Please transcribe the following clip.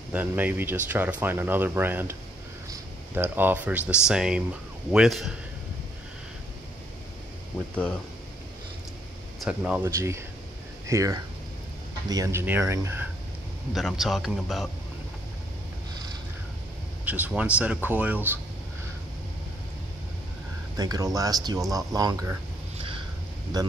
Then maybe just try to find another brand that offers the same width with the technology here, the engineering that I'm talking about. Just one set of coils. I think it'll last you a lot longer than